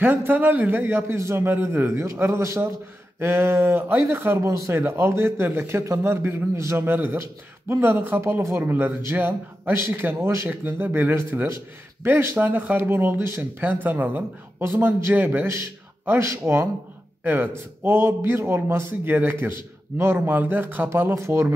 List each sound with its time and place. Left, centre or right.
0.0 s speech: right
6.9 s a man's voice: right
21.1 s speech: right